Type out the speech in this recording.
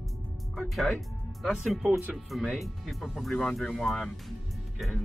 Okay, that's important for me. People are probably wondering why I'm getting